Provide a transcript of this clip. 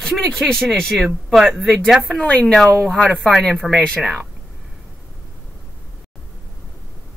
Communication issue, but they definitely know how to find information out.